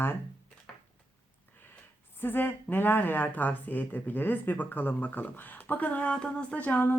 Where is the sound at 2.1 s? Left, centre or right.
Left; by 6.7 s centre.